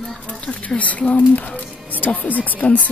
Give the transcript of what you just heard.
Dr. Slump. Stuff is expensive.